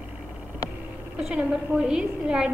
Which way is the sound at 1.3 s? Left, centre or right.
Centre.